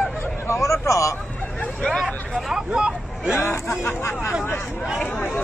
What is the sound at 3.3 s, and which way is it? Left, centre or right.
Speech, left.